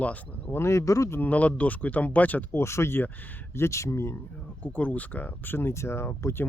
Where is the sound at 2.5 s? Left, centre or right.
Left.